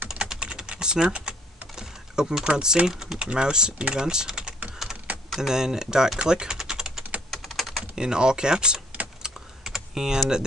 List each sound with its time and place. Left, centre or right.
0.1 s typing: centre
1.8 s speech: centre
3.2 s speech: centre
7.2 s typing: centre
7.9 s speech: centre
9.2 s typing: centre